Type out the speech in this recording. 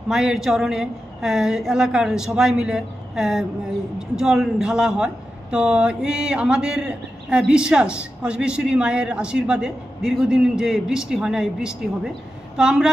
মায়ের চরণে এলাকার সবাই মিলে জল ঢালা হয়। তো এই আমাদের বিশ্বাস কসবেশ্বরী মায়ের আশীর্বাদে দীর্ঘদিন যে বৃষ্টি হয় না, এই বৃষ্টি হবে। তো আমরা।